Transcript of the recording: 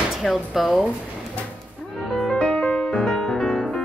Tailed bow.